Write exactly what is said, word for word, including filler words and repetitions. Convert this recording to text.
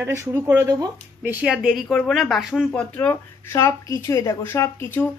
শুরু করে দেবো, বেশি আর দেরি করবো না। বাসনপত্র সব কিছু, এ দেখো সব কিছু।